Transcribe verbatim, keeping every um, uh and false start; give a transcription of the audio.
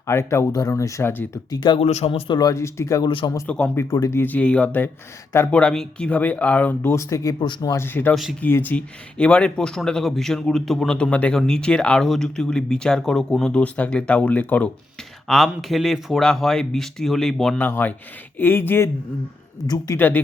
আরেকটা উদাহরণের সাহায্যে। তো টিকাগুলো সমস্ত লজিক টিকাগুলো সমস্ত কমপ্লিট করে দিয়েছি এই অধ্যায়ে। তারপর আমি কিভাবে আর দোষ থেকে প্রশ্ন আসে সেটাও শিখিয়েছি। এবারের প্রশ্নটা দেখো ভীষণ গুরুত্বপূর্ণ, তোমরা দেখো নিচের আরোহ যুক্তিগুলি বিচার করো, কোনো দোষ থাকলে তা উল্লেখ করো। আম খেলে ফোড়া হয়, বৃষ্টি হলেই বন্যা হয়। এই যে যুক্তিটা।